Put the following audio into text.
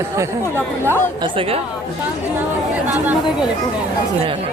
कोल्हापूरला. असं का? जूनमध्ये गेले पुण्याला. हा.